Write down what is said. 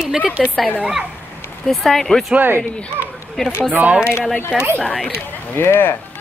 Look at this side though. This side is pretty beautiful side. Which way? No. I like that side. Yeah.